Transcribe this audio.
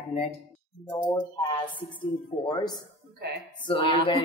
Unit. Node has 16 cores. Okay. So you're going